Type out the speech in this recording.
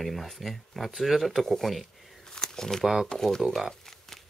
りますね。まあ、通常だとここに、このバーコードが